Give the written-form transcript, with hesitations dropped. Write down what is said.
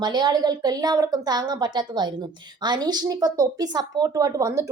മലയാളികൾക്ക് എല്ലാവർക്കും താങ്ങാൻ പറ്റാത്തതായിരുന്നു. അനീഷിനിപ്പോൾ തൊപ്പി സപ്പോർട്ടുമായിട്ട് വന്നിട്ടുണ്ട്.